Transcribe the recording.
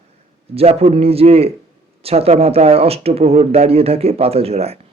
জাফর নিজে ছাতা মাথায় অষ্টপ্রহর দাঁড়িয়ে থাকে পাতাঝোড়ায়।